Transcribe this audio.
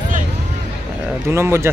2 নম্বর।